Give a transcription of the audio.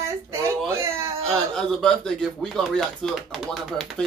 Thank you. And as a birthday gift, we gonna react to one of her